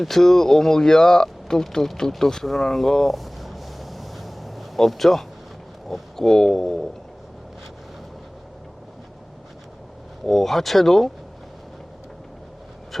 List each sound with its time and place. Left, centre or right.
0.0 s speech: centre
1.7 s a sound: centre
5.9 s speech: centre
10.2 s speech: centre